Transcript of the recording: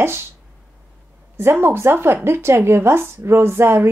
S. Giám mục giáo phận Đức Cha Gervas Rosario.